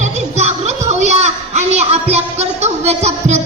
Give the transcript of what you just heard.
जागृत होऊया आणि आपल्या कर्तव्याचा.